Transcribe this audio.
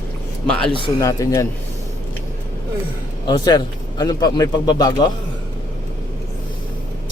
Maalis ho natin yan. Oh sir, ano pa, may pagbabago?